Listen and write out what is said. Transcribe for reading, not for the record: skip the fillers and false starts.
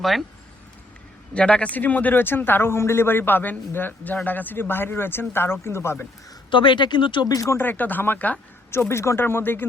পারেন। যারা ঢাকা সিটির মধ্যে রয়েছেন তারাও হোম ডেলিভারি পাবেন, যারা ঢাকা সিটির বাইরে রয়েছেন তারাও কিন্তু পাবেন। তবে এটা কিন্তু 24 ঘন্টার একটা ধামাকা, 24 ঘন্টার মধ্যেই কিন্তু।